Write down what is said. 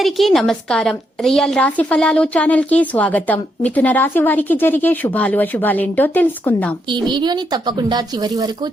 అందరికీ నమస్కారం. రియల్ రాశి ఫలాలు ఛానల్ కి స్వాగతం. మిథున రాశి వారికి జరిగే శుభాలు అశుభాలేంటో తెలుసుకుందాం. ఈ వీడియోని తప్పకుండా చివరి వరకు.